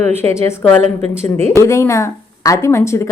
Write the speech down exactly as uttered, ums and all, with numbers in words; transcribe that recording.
Share చేసుకోవాలనిపించింది. ఏదైనా అతి మంచిది.